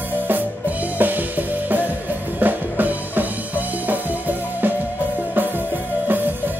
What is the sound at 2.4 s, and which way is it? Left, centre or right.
Music, right.